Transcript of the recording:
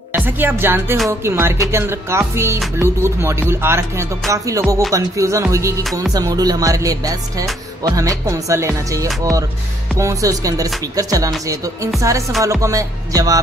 जैसा कि आप जानते हो कि मार्केट के अंदर काफ़ी ब्लूटूथ मॉड्यूल आ रखे हैं, तो काफ़ी लोगों को कंफ्यूजन होगी कि कौन सा मॉड्यूल हमारे लिए बेस्ट है और हमें कौन सा लेना चाहिए और कौन से उसके अंदर स्पीकर चलाना चाहिए। तो इन सारे सवालों का मैं जवाब